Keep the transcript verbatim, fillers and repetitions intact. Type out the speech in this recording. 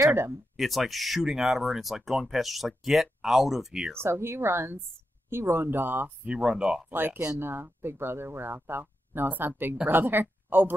Scared him. It's like shooting out of her, and it's like going past. She's like, get out of here. So he runs. He runned off. He runned off. yes. Like in uh, Big Brother, Where Art Thou? No, it's not Big Brother. Oh,